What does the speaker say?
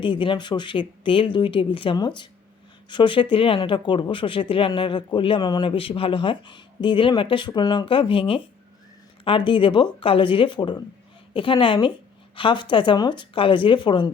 দিয়ে দিলাম সর্ষের তেল 2 টেবিল চামচ। সর্ষের তেলে রান্নাটা করব। সর্ষের তেলে রান্নাটা করলে আমার মনে হয় বেশি ভালো হয়। দিয়ে দিলাম একটা শুকনো লঙ্কা ভেঙে, আর দিয়ে দেবো কালো জিরে ফোড়ন। এখানে আমি হাফ চা চামচ কালো জিরে ফোড়ন।